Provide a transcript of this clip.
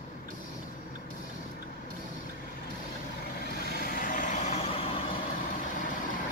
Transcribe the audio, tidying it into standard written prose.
(no speech)